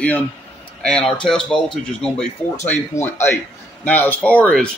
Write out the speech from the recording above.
In, and our test voltage is going to be 14.8. Now, as far as